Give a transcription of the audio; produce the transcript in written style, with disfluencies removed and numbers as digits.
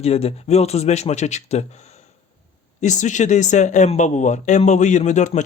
Ve 35 maça çıktı. İsviçre'de ise Mbabu var. Mbabu 24 maça